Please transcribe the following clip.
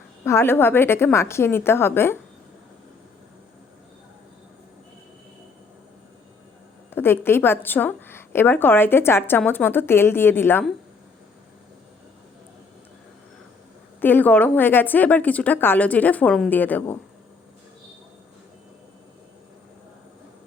ভালোভাবে এটাকে মাখিয়ে নিতে হবে। তো দেখতেই পাচ্ছ, এবার কড়াইতে 4 চামচ মতো তেল দিয়ে দিলাম। তেল গরম হয়ে গেছে, এবার কিছুটা কালো জিরে ফোড়ন দিয়ে দেব।